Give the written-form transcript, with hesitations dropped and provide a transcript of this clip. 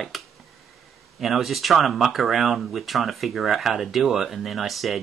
And I was just trying to muck around with trying to figure out how to do it, and then I said,